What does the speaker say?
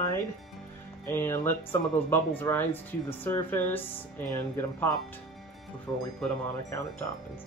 And let some of those bubbles rise to the surface and get them popped before we put them on our countertop and